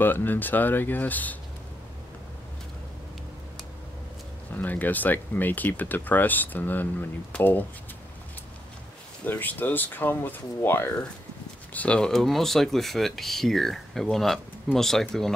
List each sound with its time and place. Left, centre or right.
0.0 s speech: left
4.6 s speech: left
9.2 s speech: left
12.0 s speech: centre